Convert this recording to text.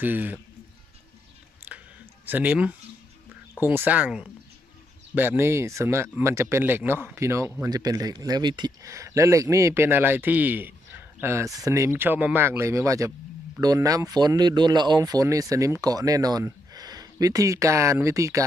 คือ สนิม โครงสร้าง แบบนี้ส่วนมากมันจะเป็นเหล็กเนาะพี่น้องมันจะเป็นเหล็กและเหล็กนี่เป็นอะไรที่ สนิมชอบมากๆเลยไม่ว่าจะ โดนน้ำฝนหรือโดนละอองฝนนี่สนิมเกาะแน่นอน วิธีการ